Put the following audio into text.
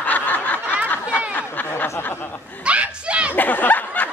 Action!